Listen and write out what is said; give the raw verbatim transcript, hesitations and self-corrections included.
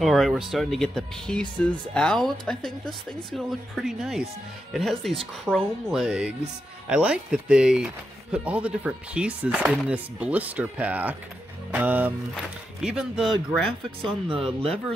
All right, we're starting to get the pieces out. I think this thing's gonna look pretty nice. It has these chrome legs. I like that they put all the different pieces in this blister pack. Um, even the graphics on the levers.